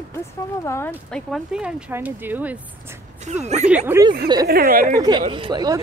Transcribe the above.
This Ramadan, like one thing I'm trying to do is what is this? I don't know what it's like. One